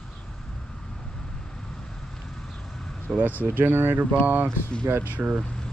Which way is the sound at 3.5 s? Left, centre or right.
Right.